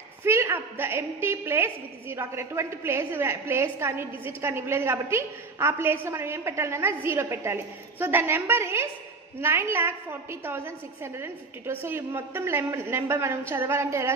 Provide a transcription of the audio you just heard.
Fill up the empty place with zero. అక్కడ ఎటువంటి place కానీ డిజిట్ కానీ ఇవ్వలేదు కాబట్టి ఆ ప్లేస్లో మనం ఏం పెట్టాలన్నా జీరో పెట్టాలి. So the number is 9,40,652. So ఈ మొత్తం నెంబర్ మనం చదవాలంటే ఎలా?